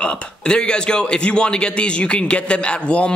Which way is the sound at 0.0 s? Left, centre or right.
Centre.